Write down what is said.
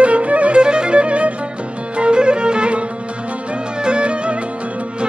(no speech)